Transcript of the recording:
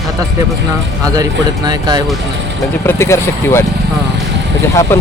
खात असल्यापासून आजारी पडत नाही, काय होत नाही. म्हणजे प्रतिकारशक्ती वाढली. हां. म्हणजे हा पण.